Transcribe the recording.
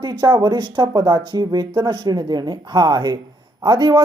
च्या वरिष्ठ पदाची वेतन श्रेणी देणे हा आहे. आदिवासी.